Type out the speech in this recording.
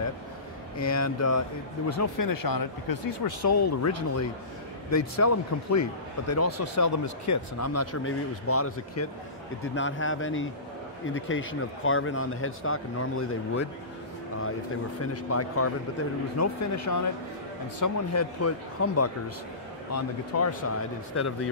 And there was no finish on it because these were sold originally. They'd sell them complete, but they'd also sell them as kits, and I'm not sure, maybe it was bought as a kit. It did not have any indication of Carvin on the headstock, and normally they would if they were finished by Carvin, but there was no finish on it, and someone had put humbuckers on the guitar side instead of the